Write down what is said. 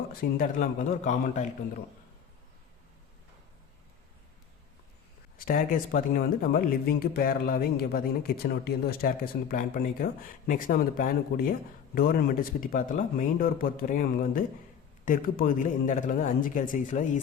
So இந்த இடத்துல நமக்கு வந்து ஒரு காமன் டாய்லெட் வந்துடும். ஸ்டேர் கேஸ் பார்த்திங்கன்னா வந்து நம்ம லிவிங்க்கு பேரலாகவே இங்கே பார்த்தீங்கன்னா கிச்சன் ஒட்டி வந்து ஒரு ஸ்டேர் கேஸ் வந்து பிளான் பண்ணிக்கிறோம். நெக்ஸ்ட் நம்ம இந்த பிளானு கூடிய டோர் அண்ட் விண்டோஸ் பற்றி பார்த்தலாம். மெயின் டோர் பொறுத்த வரைக்கும் நமக்கு வந்து தெற்கு பகுதியில் இந்த இடத்துல வந்து 5 கேல் சைஸில்.